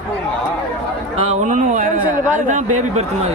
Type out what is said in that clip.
ஒன்று ஒன்று அதுதான் பேபி பர்த் மாதிரி.